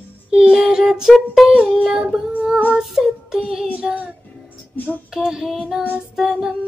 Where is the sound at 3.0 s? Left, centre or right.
Centre.